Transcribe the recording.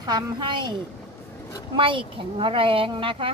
ทำให้ ไม่แข็งแรงนะคะ